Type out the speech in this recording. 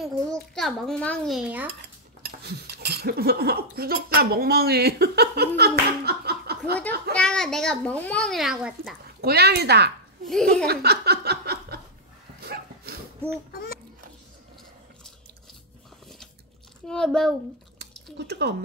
구독자 멍멍이에요? 구독자 멍멍이. 구독자가 내가 멍멍이라고 했다. 고양이다. 아, 매워. 고추가 엄마.